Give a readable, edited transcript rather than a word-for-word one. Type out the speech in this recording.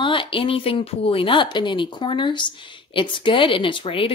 Not anything pooling up in any corners. It's good and it's ready to